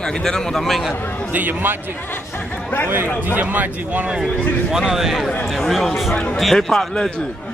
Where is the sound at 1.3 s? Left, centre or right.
Right.